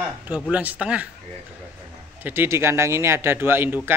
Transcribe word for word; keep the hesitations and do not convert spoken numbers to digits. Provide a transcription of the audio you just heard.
Dua bulan setengah. Iya, dua bulan setengah. Jadi di kandang ini ada dua indukan.